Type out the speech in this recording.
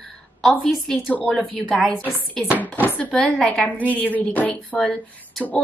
Obviously, to all of you guys, this is impossible. Like, I'm really, really grateful to all.